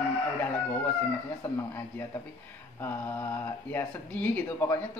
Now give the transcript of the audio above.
Udah legowo sih, maksudnya seneng aja, tapi ya sedih gitu pokoknya tuh.